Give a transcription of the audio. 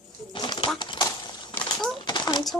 됐다. 응? 엄청.